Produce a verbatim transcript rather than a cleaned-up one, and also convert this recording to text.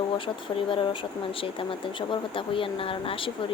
অসৎ পরিবারের অসৎ মানুষ এইটা মাতেন, সবর কথা কইয়ান না, কারণ আশি।